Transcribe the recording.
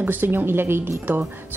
Gusto nyong ilagay dito.